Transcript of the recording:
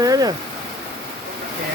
เนี่ย